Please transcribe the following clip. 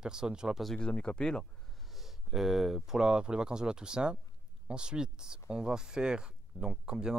Personnes sur la place de l'église de Cappella pour les vacances de la Toussaint. Ensuite, on va faire, donc comme bien